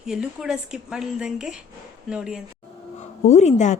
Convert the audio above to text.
ಎಲ್ಲೂ ಕೂಡ ಸ್ಕಿಪ್ ಮಾಡಲ್ದಂಗೆ ನೋಡಿ ಅಂತ. ಊರಿಂದ.